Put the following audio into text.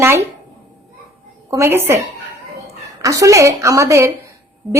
নাই, কমে গেছে? আসলে আমাদের।